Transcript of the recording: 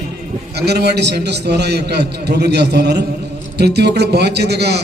Anganwadi centres ద్వారా ఈ యొక్క ప్రోగ్రాం చేస్తూ ఉన్నారు. ప్రతి ఒక్కరు బాధ్యతగా.